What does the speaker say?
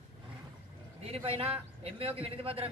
దీనిపైన ఎంఈఓకి వినతి పత్రం.